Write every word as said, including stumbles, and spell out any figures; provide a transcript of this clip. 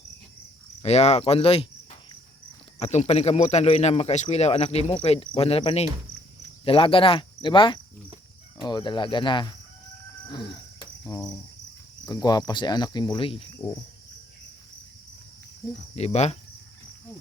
Kaya kuan Loy. Atong paningkamutan Loy na makaeskwela anak nimo kay kuan na pa ni. Dalaga na, di ba? Oh, dalaga na. Oh. Kagwapa sa anak ni Muloy. Oh. Di ba?